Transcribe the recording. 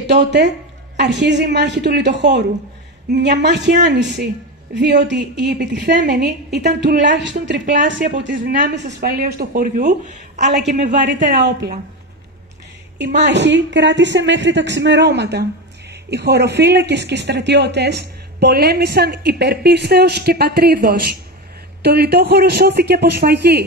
Τότε αρχίζει η μάχη του Λιτοχώρου. Μια μάχη άνηση, διότι οι επιτιθέμενοι ήταν τουλάχιστον τριπλάσιοι από τις δυνάμεις ασφαλείας του χωριού, αλλά και με βαρύτερα όπλα. Η μάχη κράτησε μέχρι τα ξημερώματα. Οι χωροφύλακες και στρατιώτες πολέμησαν υπερπίστεως και πατρίδος. Το Λιτόχωρο σώθηκε από σφαγή.